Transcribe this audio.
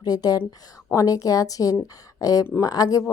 দেন। অনেকে আছেন আগে।